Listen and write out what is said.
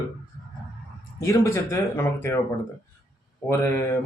இரும்பு சத்து நமக்கு தேவைப்படுது. ஒரு